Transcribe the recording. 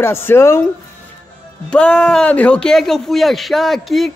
Coração. Bah, meu, o que é que eu fui achar aqui,